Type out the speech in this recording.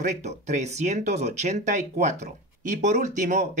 Correcto, 384. Y por último,